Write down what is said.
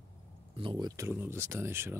Много е трудно да станеш рано.